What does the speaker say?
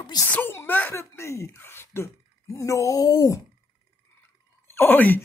Be so mad at me. No. I